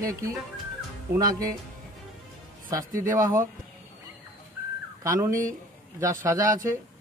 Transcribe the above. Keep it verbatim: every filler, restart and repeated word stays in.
কি ওনাকে শাস্তি দেওয়া হোক, কানুনি যা সাজা আছে।